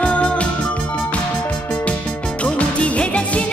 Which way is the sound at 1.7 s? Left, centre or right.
Left.